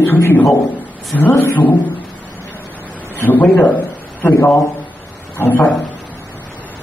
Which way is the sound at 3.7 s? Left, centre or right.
Left.